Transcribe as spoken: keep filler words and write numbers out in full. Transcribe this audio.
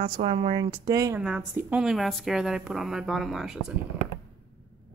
That's what I'm wearing today, and that's the only mascara that I put on my bottom lashes anymore.